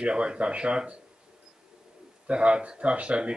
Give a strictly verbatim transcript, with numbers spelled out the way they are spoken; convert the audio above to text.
Végrehajtását, tehát Kásler.